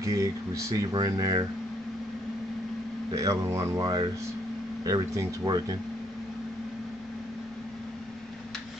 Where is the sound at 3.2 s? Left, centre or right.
Right.